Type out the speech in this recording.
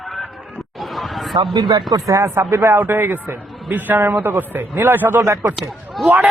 Sabbir bat করছে, হ্যাঁ সাব্বির ভাই আউট হয়ে গেছে, 20 রানের মতো করছে। নিলয় সজল ব্যাট করছে। What.